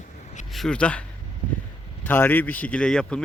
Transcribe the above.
Şurada tarihi bir şekilde yapılmış.